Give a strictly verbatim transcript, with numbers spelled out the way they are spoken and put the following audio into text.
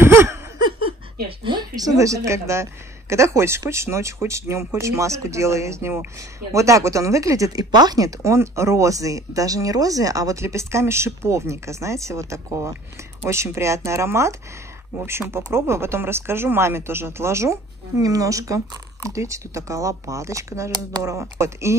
Нет, ночью, днем, Что значит когда? Когда? Когда хочешь. Хочешь ночью, хочешь днем, хочешь маску делай из него. Вот так вот он выглядит и пахнет он розой. Даже не розой, а вот лепестками шиповника, знаете, вот такого. Очень приятный аромат. В общем, попробую, потом расскажу. Маме тоже отложу немножко. Вот видите, тут такая лопаточка даже здорово. Вот, и